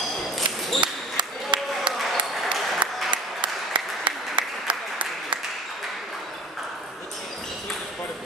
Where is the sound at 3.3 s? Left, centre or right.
Right.